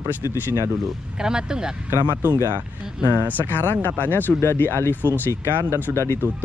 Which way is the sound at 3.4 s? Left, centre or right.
Left.